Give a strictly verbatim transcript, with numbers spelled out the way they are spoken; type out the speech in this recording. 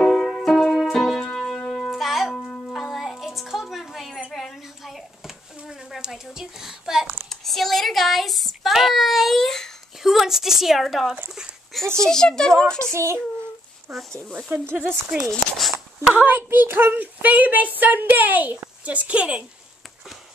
That uh, it's called Runaway River. I don't know if I, I don't remember if I told you, but see you later, guys. Bye. Who wants to see our dog? This is Roxy. Roxy, look into the screen. You might become famous someday. Just kidding.